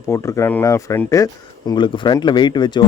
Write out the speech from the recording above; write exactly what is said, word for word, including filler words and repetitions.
போட்டிருக்கிறாங்கன்னா front உங்களுக்கு ஃப்ரண்ட்டில் wait வச்சு.